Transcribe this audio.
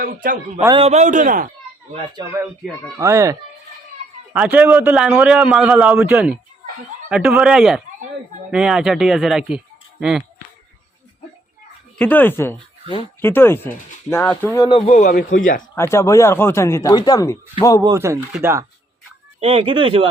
উঠতাম কুনবায়? ওই, ও ভাই, উঠো না। ও আচ্ছা, ভাই, উঠি আসো। ওই। আচ্ছা, এই তো লাইন করি মাল ফালাও, বুঝছো নি? একটু পরে আইয়ার। হ্যাঁ, আচ্ছা, ঠিক আছে, রাখি। হ্যাঁ। কিতা অইছে? কিতা অইছে? না, তুমি অনো বও, আমি কইয়ার। আচ্ছা, বইয়ার, কও চাইন কিতা? বইতাম নি? বও, বও চাইন, কিতা? কিতা অইছে বা?